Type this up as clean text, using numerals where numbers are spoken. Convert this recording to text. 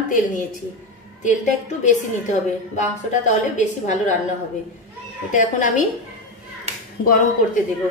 তেল নিয়েছি, তেলটা একটু বেশি নিতে হবে, মাংসটা তাহলে বেশি ভালো রান্না হবে। এটা এখন আমি গরম করতে দেব।